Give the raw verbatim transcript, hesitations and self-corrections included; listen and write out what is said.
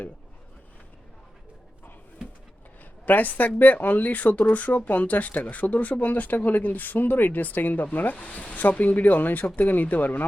Price থাকবে only সতেরোশো পঞ্চাশ টাকা। সতেরোশো পঞ্চাশ টাকা হলে কিন্তু সুন্দর এই ড্রেসটা কিন্তু আপনারা shopping video online shop থেকে নিতে পারবেন।